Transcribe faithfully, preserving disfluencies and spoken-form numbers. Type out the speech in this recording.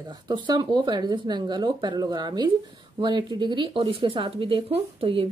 तो sum of adjacent angle of parallelogram is one eighty degree. और इसके साथ भी देखूं तो ये।